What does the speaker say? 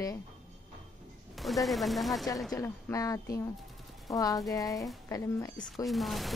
उधर है बंदा। हाँ चलो चलो मैं आती हूँ। वो आ गया है, पहले मैं इसको ही मारती।